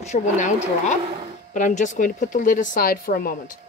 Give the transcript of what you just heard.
Will now drop, but I'm just going to put the lid aside for a moment.